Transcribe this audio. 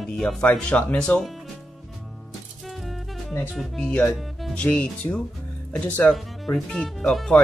The 5-shot missile. Next would be J2. Just a repeat part.